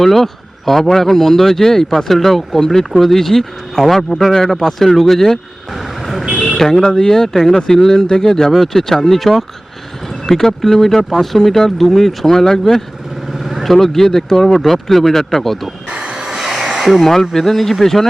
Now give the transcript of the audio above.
হলো, হওয়ার পর এখন বন্ধ হয়েছে। এই পার্সেলটাও কমপ্লিট করে দিয়েছি। আবার পোর্টারে একটা পার্সেল ঢুকেছে ট্যাংরা দিয়ে, ট্যাংরা সিনলেন থেকে যাবে হচ্ছে Chandni Chowk. Pick up kilometre 500 metre, 2 minute সময় লাগবে। চলো গিয়ে দেখতে পারবো ড্রপ কিলোমিটারটা কত। তো মাল বেঁধে নিয়েছি পেছনে।